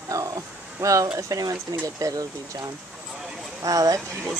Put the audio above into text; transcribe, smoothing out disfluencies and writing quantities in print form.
Oh, well, if anyone's going to get bit, it'll be John. Wow, that pig is